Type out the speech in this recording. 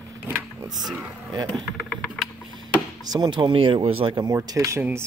Let's see. Yeah. Someone told me it was like a mortician's.